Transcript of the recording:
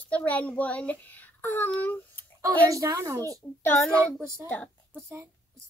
The red one. Oh, there's Donald. Donald What's that? Duck. What's that?